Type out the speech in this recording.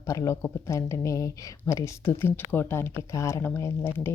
పరలోకపు తండ్రిని మరి స్తుతించుకోవటానికి కారణమైందండి.